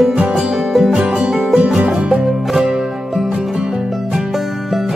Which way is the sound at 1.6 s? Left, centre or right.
Right.